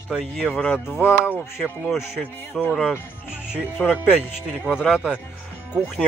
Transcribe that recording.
Евро 2, общая площадь 45,4 квадрата, кухня.